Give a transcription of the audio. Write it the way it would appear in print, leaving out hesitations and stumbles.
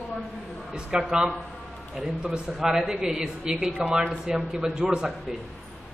इसका काम, अरे हम तुम्हें सिखा रहे थे कि इस एक ही कमांड से हम केवल जोड़ सकते हैं।